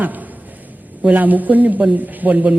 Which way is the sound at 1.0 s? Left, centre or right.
Right.